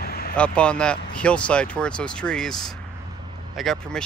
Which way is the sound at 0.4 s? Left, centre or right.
Centre.